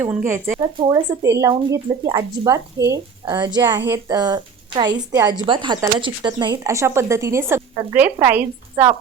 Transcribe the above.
ठेवून घ्यायचे. तर थोडंसं तेल लावून घेतलं की अजिबात हे जे आहेत फ्राईज ते अजिबात हाताला चिकटत नाहीत. अशा पद्धतीने सगळे फ्राईजचा.